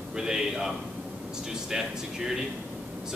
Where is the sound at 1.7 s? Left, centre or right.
Centre.